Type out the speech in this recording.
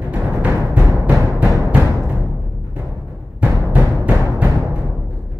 (no speech)